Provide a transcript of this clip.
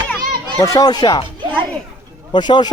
ವರ್ಷ ವರ್ಷ ವರ್ಷ ವರ್ಷ.